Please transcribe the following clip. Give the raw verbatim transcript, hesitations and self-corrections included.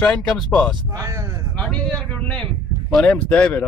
Train comes past. What is your good name? My name's David.